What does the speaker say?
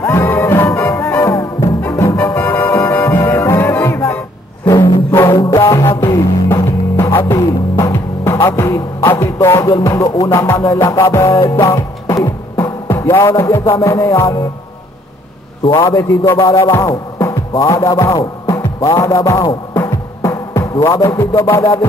Sensual. Así, así, así, así todo el mundo, una mano en la cabeza. Y ahora empieza a menear. Suavecito para abajo, para abajo, para abajo. Suavecito para arriba.